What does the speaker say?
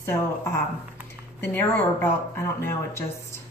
So the narrower belt, I don't know, it just